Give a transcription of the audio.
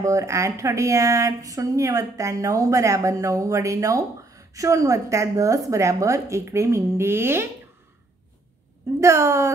8 અડે 8, 0 વત્તા 9 બરાબર 9 વડે 9, 0 વત્તા 10 બરાબર એકડે મીંડે 10.